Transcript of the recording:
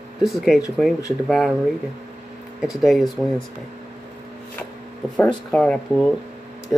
This is Cajun Queen with your divine reading, and today is Wednesday. The first card I pulled